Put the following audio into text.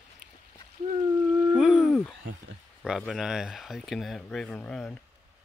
Woo! Rob and I hiking at Raven Run.